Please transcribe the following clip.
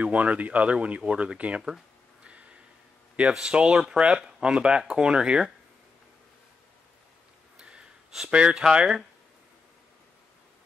One or the other when you order the camper. You have SolarPrep on the back corner here. Spare tire.